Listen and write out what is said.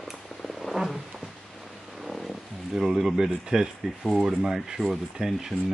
I did a little bit of test before to make sure the tension